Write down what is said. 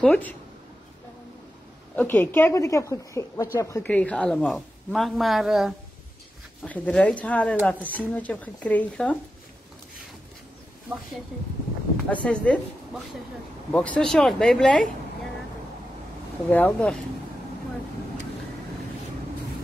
Goed? Oké, kijk wat je hebt gekregen allemaal. Mag je eruit halen en laten zien wat je hebt gekregen. Boxershort. Wat is dit? Boxershort. Boxershort, ben je blij? Ja. Geweldig.